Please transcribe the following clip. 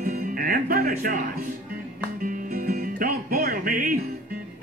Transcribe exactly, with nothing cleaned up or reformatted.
And butter sauce. Don't boil me.